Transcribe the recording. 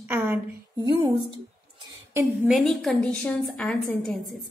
And used in many conditions and sentences.